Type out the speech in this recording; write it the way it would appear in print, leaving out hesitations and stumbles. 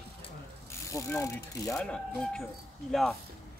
Provenant du trial, donc il a